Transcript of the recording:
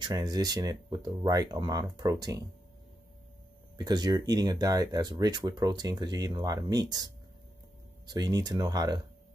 Transition it with the right amount of protein, because you're eating a diet that's rich with protein because you're eating a lot of meats. So you need to know how to